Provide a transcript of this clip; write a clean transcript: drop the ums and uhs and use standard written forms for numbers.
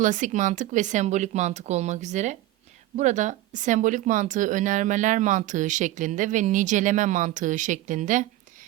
Klasik mantık ve sembolik mantık olmak üzere. Burada sembolik mantığı önermeler mantığı şeklinde ve niceleme mantığı şeklinde.